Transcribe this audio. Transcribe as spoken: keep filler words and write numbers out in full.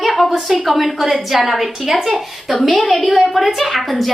অবশ্যই কমেন্ট করে জানাবে, ঠিক আছে? তো মেয়ে রেডি হয়ে পড়েছে, এখন।